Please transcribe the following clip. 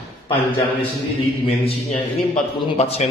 Panjangnya sendiri, dimensinya ini 44 cm.